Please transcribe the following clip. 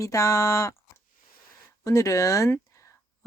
오늘은